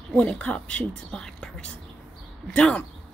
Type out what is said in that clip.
When a cop shoots a black person. Dumb.